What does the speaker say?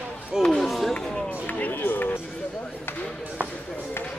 Oh.